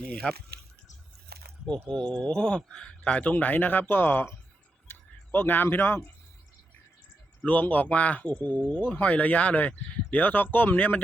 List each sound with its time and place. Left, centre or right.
0.1 s speech: centre
1.9 s speech: centre; by 4.4 s left
4.9 s a sound: left
5.6 s a man's voice: left
7.4 s speech: left